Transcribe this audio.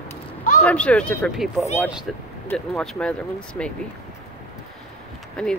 But I'm sure there's different people that watched that didn't watch my other ones, maybe. I need